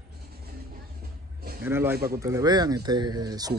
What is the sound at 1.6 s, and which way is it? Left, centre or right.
Speech, centre.